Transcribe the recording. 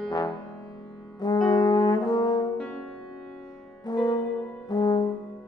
(no speech)